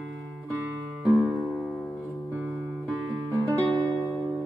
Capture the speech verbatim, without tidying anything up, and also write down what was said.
(no speech)